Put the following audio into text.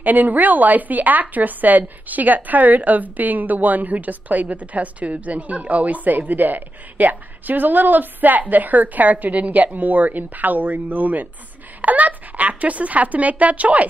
And in real life, the actress said she got tired of being the one who just played with the test tubes and he always saved the day. Yeah, she was a little upset that her character didn't get more empowering moments. And that's, actresses have to make that choice.